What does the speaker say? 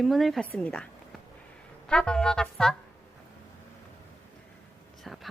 질문을 받습니다. 밥은 먹었어? 자,